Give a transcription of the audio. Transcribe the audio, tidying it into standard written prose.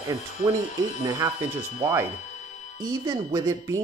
and 28.5 inches wide. Even with it being